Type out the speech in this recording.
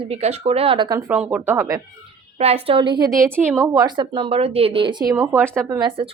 বিকাশ করে order confirm করতে হবে। প্রাইসটাও লিখে দিয়েছি, ইমো হোয়াটসঅ্যাপ নম্বরও দিয়ে দিয়েছি। ইমো হোয়াটসঅ্যাপে মেসেজ।